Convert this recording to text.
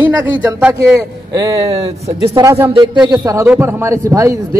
ना कहीं जनता के जिस तरह से हम देखते हैं कि सरहदों पर हमारे सिपाही इस।